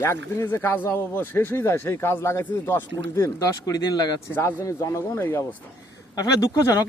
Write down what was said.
একদিনে যে কাজ শেষ হয়ে যায় সেই কাজ লাগাইছে 10-20 দিন, 10-20 দিন লাগাচ্ছে, যার জন্য জনগণ এই অবস্থা। আসলে দুঃখজনক।